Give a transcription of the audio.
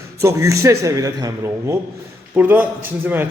Çox yüksək səviyyədə təmir olunub. Burada ikinci mərtəbə.